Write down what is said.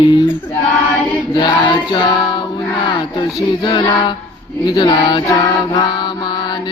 दारिद्र्याच्या उन्हात शिजला, निजलाच्या घामाने.